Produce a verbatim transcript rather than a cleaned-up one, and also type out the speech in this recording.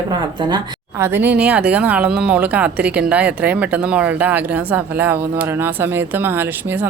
പ്രാർത്ഥന. അതിനിനി അധികം നാളൊന്നും മോള് കാത്തിരിക്കണ്ട, എത്രയും പെട്ടെന്ന് മോളുടെ ആഗ്രഹം സഫലമാകുമെന്ന് പറയണം. ആ സമയത്ത് മഹാലക്ഷ്മി.